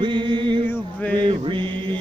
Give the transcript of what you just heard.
Will be.